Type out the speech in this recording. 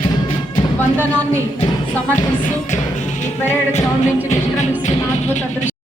వందనాన్ని సమర్పిస్తూ ఈ parade ground నుంచి నిష్క్రమిస్తున్న అద్భుత దృశ్యం.